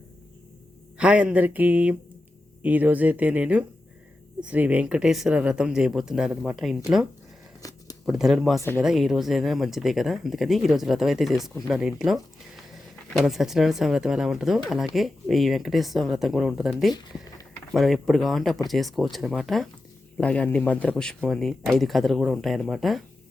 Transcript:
Hi అందరికీ. ఈరోజైతే నేను శ్రీ వెంకటేశ్వర వ్రతం చేయబోతున్నాను అనమాట ఇంట్లో. ఇప్పుడు ధనుర్మాసం కదా, ఈ రోజైనా మంచిదే కదా, అందుకని ఈరోజు వ్రతం అయితే చేసుకుంటున్నాను ఇంట్లో. మనం సత్యనారాయణ స్వామి వ్రతం ఎలా ఉంటుందో అలాగే ఈ వెంకటేశ్వర వ్రతం కూడా ఉంటుందండి. మనం ఎప్పుడు కావాలంటే అప్పుడు చేసుకోవచ్చు అనమాట. అలాగే అన్ని మంత్రపుష్పం అని 5 కథలు కూడా ఉంటాయన్నమాట.